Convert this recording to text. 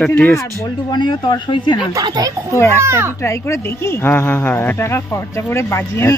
Test. আর বল্টু বনেও তর সইছে না, তো একটা একটু ট্রাই করে দেখি। হ্যাঁ হ্যাঁ হ্যাঁ, টাকা খরচা করে বাজিয়ে।